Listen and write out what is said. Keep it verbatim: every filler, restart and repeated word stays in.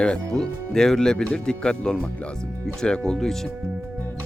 Evet, bu devrilebilir. Dikkatli olmak lazım. Üç ayak olduğu için.